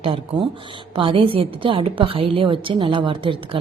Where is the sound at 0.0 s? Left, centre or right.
Centre.